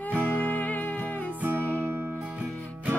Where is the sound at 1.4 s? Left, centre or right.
Right.